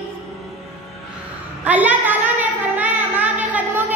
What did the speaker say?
अल्लाह ताला ने फरमाया, माँ के कदमों के।